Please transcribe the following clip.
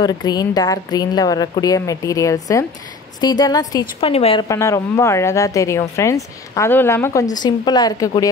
ஒரு green, dark க்ரீனில் வரக்கூடிய மெட்டீரியல்ஸு. இதெல்லாம் ஸ்டிச் பண்ணி வேர் பண்ணால் ரொம்ப அழகாக தெரியும் ஃப்ரெண்ட்ஸ். அதுவும் இல்லாமல் கொஞ்சம் சிம்பிளாக இருக்கக்கூடிய.